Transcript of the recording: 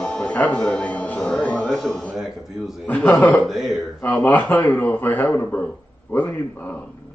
What happened to that nigga in the show? Right. That shit was mad confusing. He wasn't even there. I don't even know what the fuck happened to bro. Wasn't he? I don't know.